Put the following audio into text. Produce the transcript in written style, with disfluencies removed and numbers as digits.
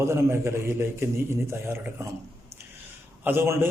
മേഖലയിലേക്ക് നീ ഇനി തയ്യാറെടുക്കണം. അതുകൊണ്ട്.